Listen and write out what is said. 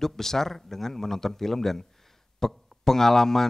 Besar dengan menonton film dan pengalaman.